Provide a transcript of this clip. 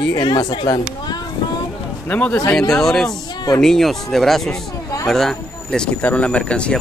En Mazatlán. No hemos desayunado. Vendedores con niños de brazos, ¿verdad? Les quitaron la mercancía.